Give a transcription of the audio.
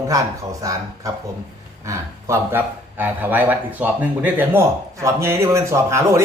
ท่านข่าวสารครับผม พร้อมกับถวายวัดอีกสอบหนึ่งบุญได้แตงโมสอบใหญ่นี่มันเป็นสอบหาโล